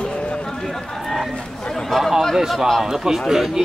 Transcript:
O, wyszła. O. I.